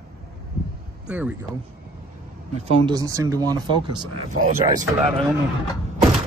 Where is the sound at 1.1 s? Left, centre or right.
Centre.